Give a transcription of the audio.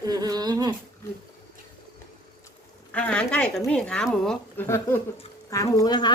อาหารไทยก็มีขาหมู ขาหมูนะคะ